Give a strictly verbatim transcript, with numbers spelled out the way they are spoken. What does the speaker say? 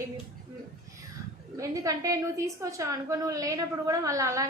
ఎందుకంటే నువ్వు తీసుకొచ్చావు అనుకో, నువ్వు లేనప్పుడు కూడా మళ్ళీ అలా.